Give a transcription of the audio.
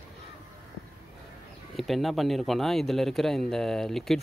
இப்போ என்ன பண்ணியிருக்கோன்னா, இதில் இருக்கிற இந்த லிக்விட்